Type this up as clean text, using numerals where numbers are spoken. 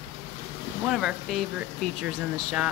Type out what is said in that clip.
One of our favorite features in the shop.